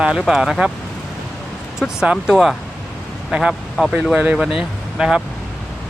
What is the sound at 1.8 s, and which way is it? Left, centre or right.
Speech, centre.